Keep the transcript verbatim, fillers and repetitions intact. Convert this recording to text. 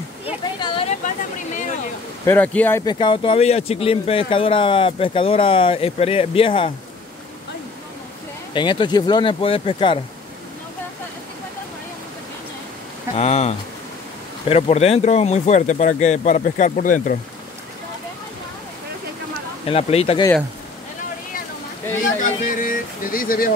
Los pescadores pasan primero. Pero aquí hay pescado todavía, chiclín, pescadora, pescadora vieja. Ay, no, no sé. En estos chiflones puedes pescar. No, pero hasta es que encuentras ahí muy pequeña, ¿eh? Ah. Pero por dentro muy fuerte para que para pescar por dentro. En la playita aquella. En la orilla nomás. ¿Qué dice viejo?